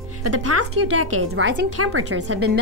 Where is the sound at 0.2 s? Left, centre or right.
Right.